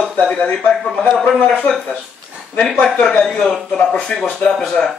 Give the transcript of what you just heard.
Δηλαδή υπάρχει μεγάλο πρόβλημα ρευστότητας. Δεν υπάρχει το εργαλείο το να προσφύγω στην τράπεζα.